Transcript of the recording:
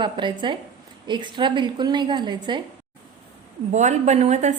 वापरायचं आहे, एक्स्ट्रा बिलकुल नाही घालायचं आहे. बॉल बनवत.